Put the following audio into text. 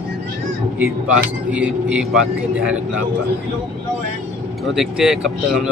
ये बात का ध्यान रखना आपका। तो देखते हैं कब तक हम लोग।